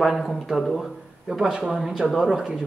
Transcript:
Em computador. Eu particularmente adoro o Arcade.